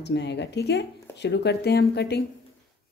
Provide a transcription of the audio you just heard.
में आएगा। ठीक है, शुरू करते हैं हम कटिंग।